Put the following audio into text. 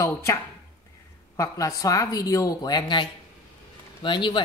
Cầu chặn hoặc là xóa video của em ngay. Và như vậy.